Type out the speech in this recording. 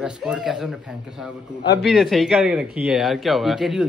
Score कैसे उन्हें फेंक के सारा टूट। अभी तो सही करके रखी है यार, क्या हुआ? तेरी।